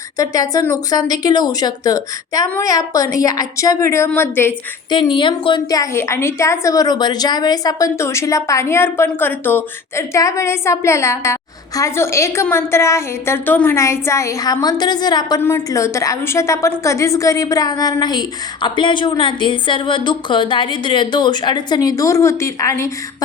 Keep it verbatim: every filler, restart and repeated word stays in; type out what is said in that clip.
तर त्याचं नुकसान देखील होऊ शकतं. त्यामुळे आपण या आजच्या व्हिडिओमध्येच ते नियम कोणते आहे आणि त्याचबरोबर ज्यावेळेस आपण तुळशीला पाणी अर्पण करतो तर त्यावेळेस आपल्याला हा जो एक मंत्र आहे तर तो म्हणायचा आहे. हा मंत्र जर आपण म्हटलं तर आयुष्यात आपण कधीच गरीब राहणार नाही. आपल्या जीवनातील सर्व दुःख, दारिद्र्य, दोष, अडचणी दूर होतील आणि.